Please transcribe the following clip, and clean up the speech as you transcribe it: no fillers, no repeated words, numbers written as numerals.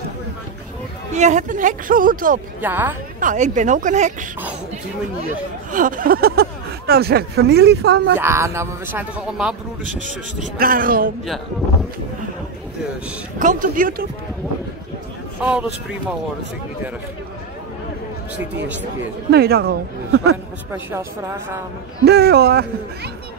Je hebt een heksenhoed op. Ja. Nou, ik ben ook een heks. Oh, op die manier. Dan zeg ik familie van me. Ja, nou, maar we zijn toch allemaal broeders en zusters. Daarom. Ja. Dus. Komt op YouTube? Oh, dat is prima hoor, dat vind ik niet erg. Dat is niet de eerste keer. Nee, daarom. Dus wij nog een speciaals vraag aan me? Nee hoor.